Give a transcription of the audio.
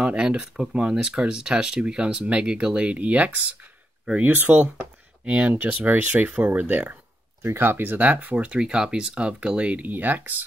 And if the Pokemon this card is attached to becomes Mega Gallade EX. Very useful, and just very straightforward there. 3 copies of that for 3 copies of Gallade EX.